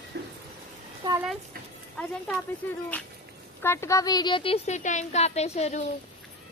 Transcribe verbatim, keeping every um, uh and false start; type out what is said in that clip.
Colours అజెంట్ ఆపేశారు. కరెక్ట్గా video తీసే టైంకి ఆపేశారు.